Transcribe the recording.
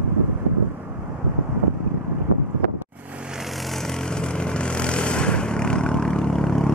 (no speech)